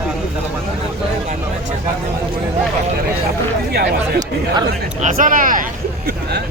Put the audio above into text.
असं नाही.